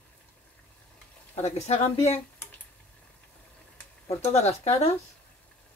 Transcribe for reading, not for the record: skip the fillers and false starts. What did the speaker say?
Para que se hagan bien por todas las caras.